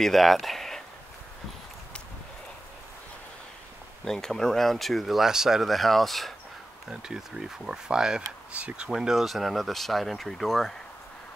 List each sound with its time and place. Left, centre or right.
0.0 s speech: centre
4.0 s speech: centre
6.9 s speech: centre
8.9 s speech: centre